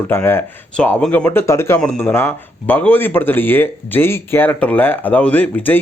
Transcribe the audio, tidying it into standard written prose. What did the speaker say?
சொல்லிட்டாங்க. ஸோ அவங்க மட்டும் தடுக்காமல் இருந்ததுன்னா பகவதி படத்துலேயே ஜெய் கேரக்டரில், அதாவது விஜய்.